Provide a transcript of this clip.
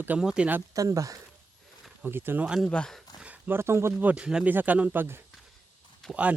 Kamote naabtan ba? O gitunuan ba? Mao tong budbod, lami sa kanon pag kuan.